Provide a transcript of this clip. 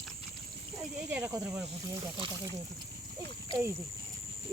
এই যে একটা কত বড় পুঁটি, এই দেখো, এই দেখো, এই।